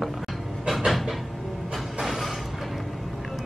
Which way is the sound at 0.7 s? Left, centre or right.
Centre.